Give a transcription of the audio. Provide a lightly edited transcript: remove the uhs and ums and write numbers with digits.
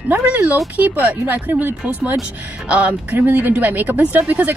Not really low-key, but you know, I couldn't really post much. Couldn't really even do my makeup and stuff because like